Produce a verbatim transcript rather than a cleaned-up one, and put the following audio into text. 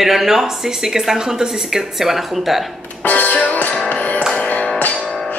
Pero no, sí, sí que están juntos y sí que se van a juntar.